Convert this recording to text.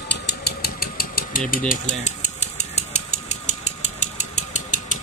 ये भी देख लें।